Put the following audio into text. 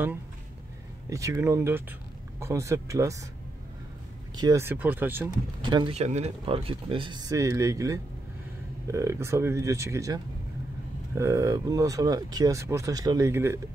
2014 Concept Plus Kia Sportage'ın kendi kendini park etmesi ile ilgili kısa bir video çekeceğim. Bundan sonra Kia Sportage'larla ilgili